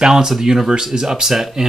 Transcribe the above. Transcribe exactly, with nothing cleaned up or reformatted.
Balance of the universe is upset. And